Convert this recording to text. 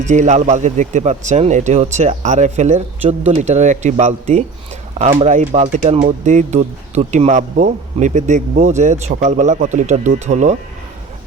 যে লাল বালতি দেখতে পাচ্ছেন, এটি হচ্ছে RFL এর 14 লিটারের একটি বালতি। আমরা এই বালতিটার মধ্যেই দুধটি মাপবো, মেপে দেখব যে সকালবেলা কত লিটার দুধ হলো।